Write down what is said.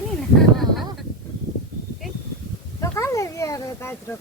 તો કાલે વ્યારો તાજરો.